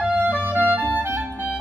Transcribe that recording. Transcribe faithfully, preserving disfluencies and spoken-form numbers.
(no speech)